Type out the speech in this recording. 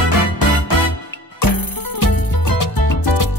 (no speech)